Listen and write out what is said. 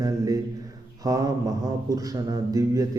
ನಲ್ಲಿ ಆ ಮಹಾಪುರುಷನ ದಿವ್ಯತೆ.